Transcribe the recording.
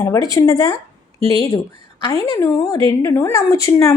కనబడుచున్నదా? లేదు. అయినను రెండును నమ్ముచున్నాము.